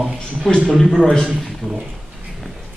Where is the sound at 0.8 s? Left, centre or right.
Centre.